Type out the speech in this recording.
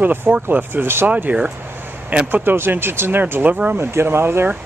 With a forklift through the side here and put those engines in there, deliver them and get them out of there.